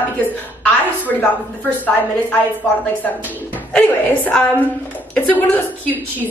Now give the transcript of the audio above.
Because I swear to God, within the first 5 minutes, I had spotted like 17. Anyways, it's like one of those cute cheesy